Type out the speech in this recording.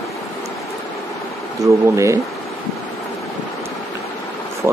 দ্রবণে।